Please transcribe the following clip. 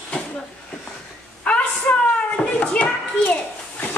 Awesome! A new jacket!